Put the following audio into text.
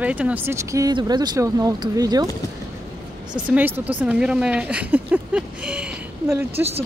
Здравейте на всички, добре дошли в новото видео. Със семейството се намираме на летището.